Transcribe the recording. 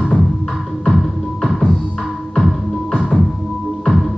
(no speech)